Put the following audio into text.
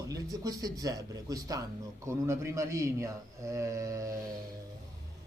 Queste Zebre quest'anno con una prima linea.